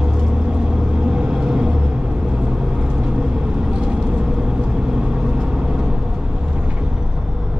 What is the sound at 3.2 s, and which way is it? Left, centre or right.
Vehicle, centre.